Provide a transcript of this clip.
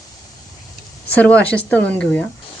सर्व असेच तळून घेऊया.